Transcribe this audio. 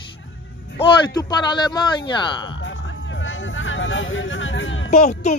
8 para a Alemanha. Portugal.